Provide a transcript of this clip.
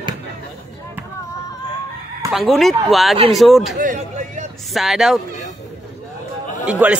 Panggunit, wagin sud. Side out. Igual.